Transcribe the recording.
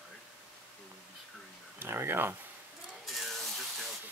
There we go.